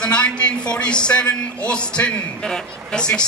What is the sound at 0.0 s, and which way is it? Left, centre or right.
A man's voice, centre.